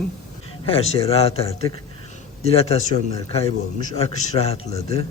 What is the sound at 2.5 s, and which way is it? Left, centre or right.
Speech, left.